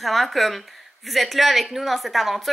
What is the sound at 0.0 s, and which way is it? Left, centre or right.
Speech, centre.